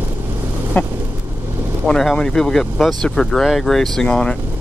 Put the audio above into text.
Wonder how many people get busted for drag racing on it.